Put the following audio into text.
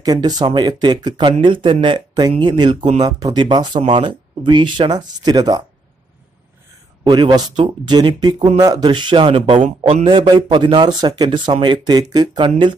Second സമയത്തേക്ക് കണ്ണിൽ തന്നെ തങ്ങി നിൽക്കുന്ന പ്രതിഭാസമാണ് വീക്ഷണ സ്ഥിരത. ഒരു വസ്തു ജനിപ്പിക്കുന്ന ദൃശ്യാനുഭവം 1/16 സെക്കൻഡ് സമയത്തേക്ക് കണ്ണിൽ